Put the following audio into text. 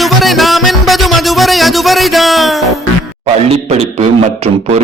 அதுவரை நாம் என்பதும் அதுவரை அதுவரைதான். பள்ளிப்படிப்பு மற்றும்.